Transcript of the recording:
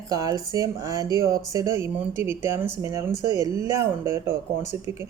Calcium, antioxidant, immunity, vitamins, minerals എല്ലാം ഉണ്ട് കേട്ടോ. കോൺസ്റ്റിപ്പിക്ക്.